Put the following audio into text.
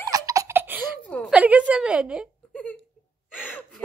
Perché se vede?